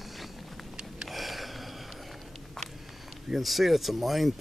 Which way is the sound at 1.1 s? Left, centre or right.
Centre.